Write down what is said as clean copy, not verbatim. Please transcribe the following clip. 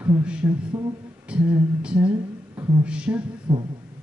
Cross shuffle, turn, turn, cross shuffle.